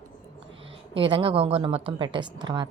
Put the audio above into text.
ఈ విధంగా గోంగూరను మొత్తం పెట్టేసిన తర్వాత.